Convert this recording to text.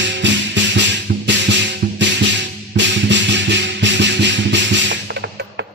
(no speech)